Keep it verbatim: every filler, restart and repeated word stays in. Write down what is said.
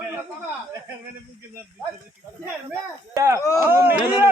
তুমি।